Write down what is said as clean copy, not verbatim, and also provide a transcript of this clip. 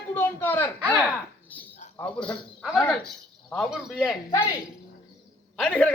குடோன்காரர் அவர்கள் அவருடைய சரி. அணுகிற.